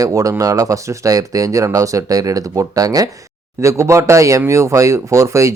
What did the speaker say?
ஓடுனால first tyre தேஞ்சு ரெண்டாவது set tyre எடுத்து போட்டாங்க. இந்த குபோட்டா MU 545.